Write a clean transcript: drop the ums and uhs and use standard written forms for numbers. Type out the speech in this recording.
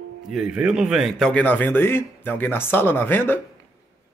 E aí, vem ou não vem? Tem alguém na venda aí? Tem alguém na sala na venda?